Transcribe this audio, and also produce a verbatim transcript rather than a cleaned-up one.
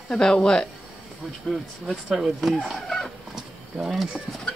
About what? Which boots? Let's start with these guys.